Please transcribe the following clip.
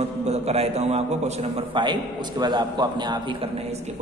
करा देता हूँ आपको क्वेश्चन नंबर 5, उसके बाद आपको अपने आप ही करना है इसके।